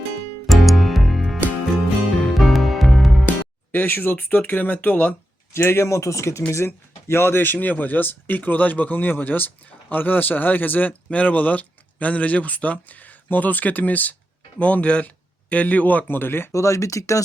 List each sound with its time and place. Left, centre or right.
0.4 s music: centre
3.2 s speech: left
5.5 s speech: left
16.5 s speech: left